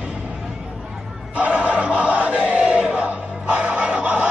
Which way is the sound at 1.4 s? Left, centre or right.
Right.